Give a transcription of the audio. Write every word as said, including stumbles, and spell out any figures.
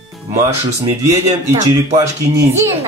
Машу с медведем и черепашки-ниндзя.